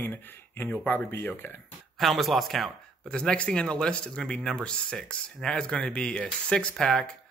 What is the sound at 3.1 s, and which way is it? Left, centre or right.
Speech, centre.